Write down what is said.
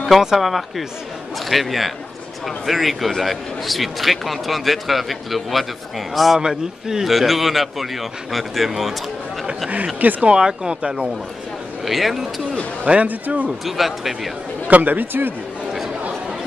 Comment ça va, Marcus? Très bien. Very good. Je suis très content d'être avec le roi de France. Ah, magnifique. Le nouveau Napoléon des montres. Qu'est-ce qu'on raconte à Londres? Rien du tout. Rien du tout. Tout va très bien. Comme d'habitude.